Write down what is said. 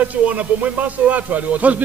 Tizachiona pomwe maso athu ali. Because.